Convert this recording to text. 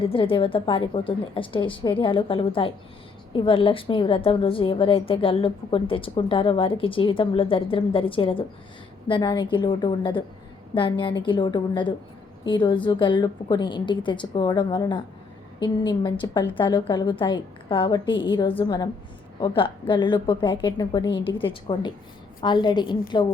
దరిద్ర దేవత పారిపోతుంది. అష్టైశ్వర్యాలు కలుగుతాయి. ఈ వరలక్ష్మి వ్రతం రోజు ఎవరైతే గల్లుప్పు కొని తెచ్చుకుంటారో వారికి జీవితంలో దరిద్రం దరిచేరదు. ధనానికి లోటు ఉండదు, ధాన్యానికి లోటు ఉండదు. ఈరోజు గల్లుప్పు కొని ఇంటికి తెచ్చుకోవడం వలన ఇన్ని మంచి ఫలితాలు కలుగుతాయి. కాబట్టి ఈరోజు మనం ఒక గల్లుప్పు ప్యాకెట్ను కొని ఇంటికి తెచ్చుకోండి. ఆల్రెడీ ఇంట్లో.